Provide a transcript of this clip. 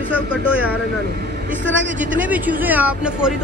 सब कटो यार इन्होंने। इस तरह के जितने भी चूज़े हैं आपने फौरी।